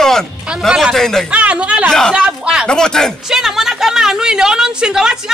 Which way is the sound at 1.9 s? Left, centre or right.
Centre.